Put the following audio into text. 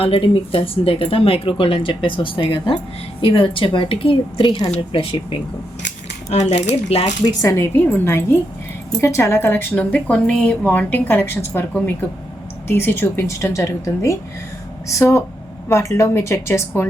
Already మీకు తెలిసిందే కదా, మైక్రో గోల్డ్ అని చెప్పేసి వస్తాయి కదా, ఇవి వచ్చేపాటికి 300 ప్లస్ షిప్పింగ్. అలాగే బ్లాక్ బీడ్స్ అనేవి ఉన్నాయి. ఇంకా చాలా కలెక్షన్ ఉంది. కొన్ని వాంటింగ్ కలెక్షన్స్ వరకు మీకు తీసి చూపించడం జరుగుతుంది. సో వాటిలో మీరు చెక్ చేసుకోండి.